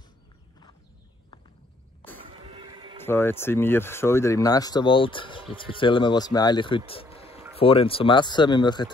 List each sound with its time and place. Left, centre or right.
2.4 s music: centre
3.0 s speech: centre
6.9 s a sound: centre
7.5 s speech: centre